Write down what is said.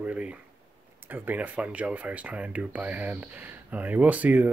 Really have been a fun job if I was trying to do it by hand. You will see